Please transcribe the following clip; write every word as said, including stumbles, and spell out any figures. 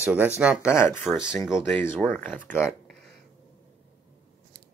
So that's not bad for a single day's work. I've got.